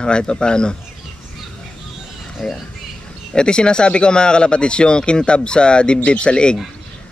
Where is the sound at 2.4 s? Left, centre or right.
Centre.